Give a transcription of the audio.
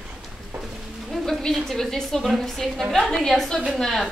Ну, как видите, вот здесь собраны все их награды. Я особенно